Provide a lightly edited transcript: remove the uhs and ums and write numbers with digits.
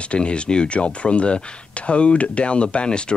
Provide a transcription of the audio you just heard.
In his new job, from the toad down the banister.